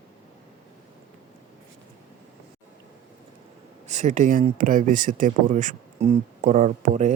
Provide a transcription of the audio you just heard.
Setting and প্রাইভেসিতে প্রবেশ করার পরে।